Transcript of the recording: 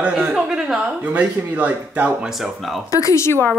It's not good enough. You're making me doubt myself now. Because you are